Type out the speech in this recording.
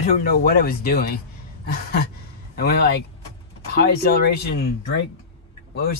I don't know what I was doing. I went like high acceleration, brake, low.